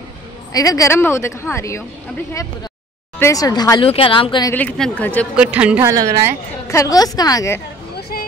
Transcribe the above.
इधर गर्म बहुत है, कहाँ आ रही हो? अभी है पूरा। पे श्रद्धालुओं के आराम करने के लिए कितना गजब का ठंडा लग रहा है। खरगोश कहाँ गए?